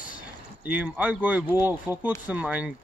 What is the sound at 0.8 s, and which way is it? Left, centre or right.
Speech, centre.